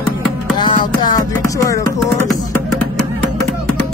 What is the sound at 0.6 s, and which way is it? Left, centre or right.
Music, centre.